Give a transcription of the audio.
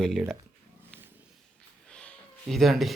ఇదండి.